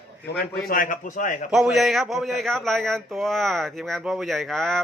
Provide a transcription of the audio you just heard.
ทีมงาน ผู้ซอยครับ ผู้ซอยครับ พ่อผู้ใหญ่ครับ พ่อผู้ใหญ่ครับ รายงานตัว ทีมงานพ่อผู้ใหญ่ครับ